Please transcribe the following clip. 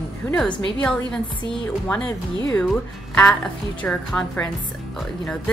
Who knows, maybe I'll even see one of you at a future conference, you know,